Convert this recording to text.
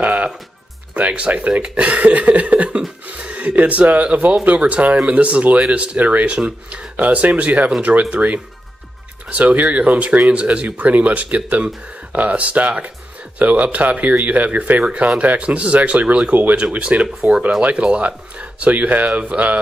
Thanks, I think. It's evolved over time, and this is the latest iteration. Same as you have on the Droid 3. So here are your home screens as you pretty much get them stock. So up top here you have your favorite contacts, and this is actually a really cool widget. We've seen it before, but I like it a lot. So you have